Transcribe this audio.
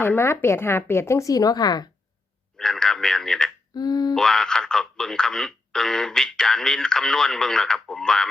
ให้มา 858 จังซี่เนาะค่ะ แม่นครับ แม่นนี่แหละ เพราะว่าคันเขาเบิ่งวิจารณ์วิคำนวณเบิ่งแล้วครับผมว่า